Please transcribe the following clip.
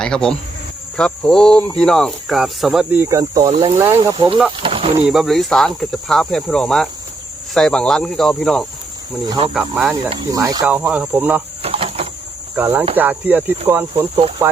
ครับผม ครับผมพี่น้องกราบสวัสดีกันตอนแรงๆครับผมเนาะมื้อนี้บับหลีสานก็จะพาแพ่พี่น้องมา ใส่บังลั่นคือเก่าพี่น้องมื้อนี้เฮากลับมานี่แหละที่หมายเก่าเฮาครับผมเนาะ ก็หลังจากที่อาทิตย์ก่อนฝนตกไป